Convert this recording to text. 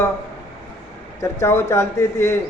ચર્ચાઓ ચાલતી હતી.